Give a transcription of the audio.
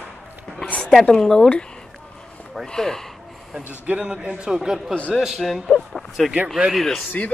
Step and load. Right there. And just get into a good position to get ready to see the